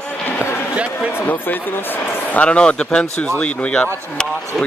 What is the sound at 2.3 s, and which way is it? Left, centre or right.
Speech, centre.